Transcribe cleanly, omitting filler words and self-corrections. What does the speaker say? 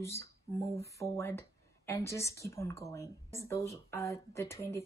Move forward and just keep on going. Those are the 20.